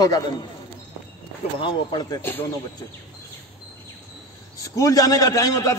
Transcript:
Garden में, तो वहां वो पढ़ते थे दोनों बच्चे। स्कूल जाने का टाइम होता।